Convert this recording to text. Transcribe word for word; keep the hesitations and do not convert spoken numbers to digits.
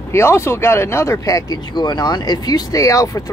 He also got another package going on. If you stay out for